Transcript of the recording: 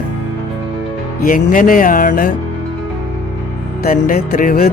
എങ്ങനെയാണ് തന്റെ